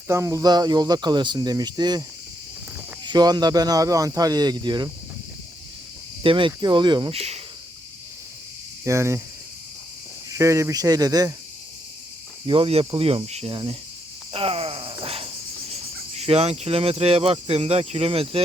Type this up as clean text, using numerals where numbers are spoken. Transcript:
İstanbul'da yolda kalırsın demişti. Şu anda ben abi Antalya'ya gidiyorum. Demek ki oluyormuş. Yani şöyle bir şeyle de yol yapılıyormuş yani. Şu an kilometreye baktığımda kilometre